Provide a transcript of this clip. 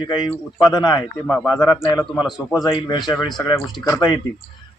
काही उत्पादनं आहे ते बाजारात न्यायला तुम्हाला सोपं जाईल, वेळच्या वेळी सगळ्या गोष्टी करता येतील.